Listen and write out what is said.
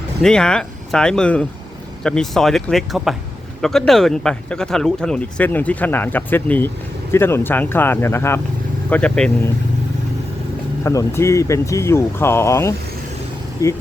นี่ฮะซ้ายมือ จะมีซอยเล็ก ๆ เข้าไป แล้วก็เดินไปแล้วก็ทะลุถนนอีกเส้นหนึ่งที่ขนานกับเส้นนี้ที่ถนนช้างคลานเนี่ยนะครับ ก็จะเป็น ถนนที่เป็นที่อยู่ของ อีท